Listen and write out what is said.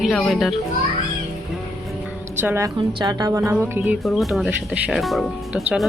Weather. চলো এখন চাটা বানাবো, কি কি করবো তোমাদের সাথে শেয়ার করবো। তো চলো।